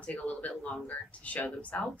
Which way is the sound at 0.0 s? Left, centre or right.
Left.